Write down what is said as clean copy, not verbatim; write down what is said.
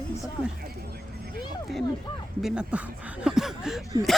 Ba't na? Binato.